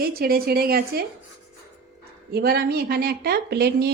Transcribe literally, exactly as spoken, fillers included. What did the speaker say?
ছেড়ে ছেড়ে গেছে। এবার আমি এখানে একটা প্লেট নিয়ে।